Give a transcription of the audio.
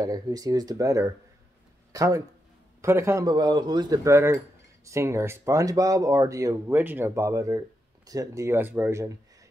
Who's the better? Comment, put a comment below. Who's the better singer, SpongeBob or the original Bob, the US version?